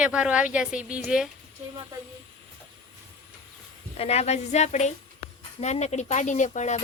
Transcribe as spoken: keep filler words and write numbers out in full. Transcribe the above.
ભારો આવી જશે બીજે. જય માતાજી. અને આ બાજુ જો આપણે નાનકડી પાડીને પણ આ.